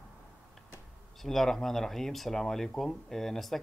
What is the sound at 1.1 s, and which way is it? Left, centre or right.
A man's voice, centre.